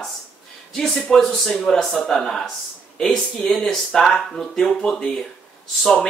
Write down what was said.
Disse, pois, o Senhor a Satanás: eis que ele está no teu poder, somente.